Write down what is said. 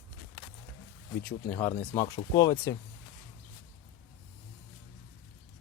Відчутний гарний смак шовковиці.